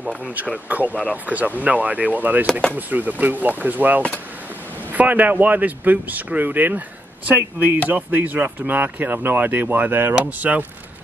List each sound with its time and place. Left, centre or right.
0.7 s speech: right
7.9 s speech: right
10.4 s speech: right